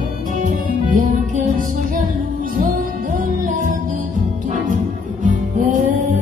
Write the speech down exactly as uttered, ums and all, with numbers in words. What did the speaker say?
Bien qu'elle soit jalouse au-delà de tout.